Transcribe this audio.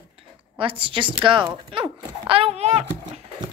Let's just go. No, I don't want.